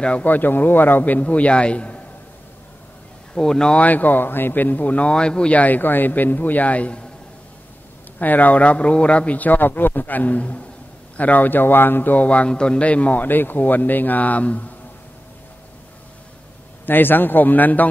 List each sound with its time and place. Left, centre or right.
0.2 s speech: left
3.3 s speech: centre
3.8 s speech: left
5.1 s speech: centre
5.6 s speech: left
8.2 s speech: left
16.8 s speech: left